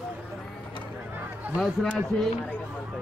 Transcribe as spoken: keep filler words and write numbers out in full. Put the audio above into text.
Hansraj Singh.